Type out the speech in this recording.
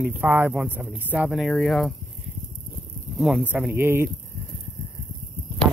175, 177 area, 178. I